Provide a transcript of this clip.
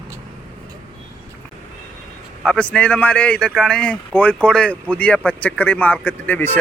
അപ്പോൾ സ്നേഹിതന്മാരെ, ഇതൊക്കെയാണ് കോഴിക്കോട് പുതിയ പച്ചക്കറി മാർക്കറ്റിന്റെ.